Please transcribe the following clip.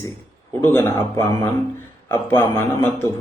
ಹುಡುಗನ ಅಪ್ಪ ಅಮ್ಮನ ಮತ್ತು.